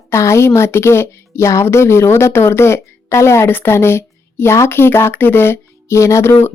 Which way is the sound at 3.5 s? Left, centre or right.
Left.